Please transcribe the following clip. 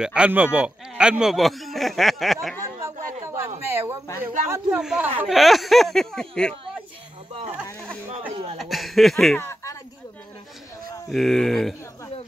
An ma bo. An ma bo.